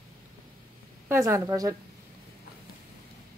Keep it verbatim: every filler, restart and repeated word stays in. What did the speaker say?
That's a hundred percent.